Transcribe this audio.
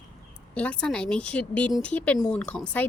ลักษณะนี้คือดินที่เป็นมูลของไส้